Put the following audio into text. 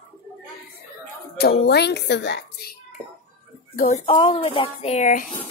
The length of that thing goes all the way back there.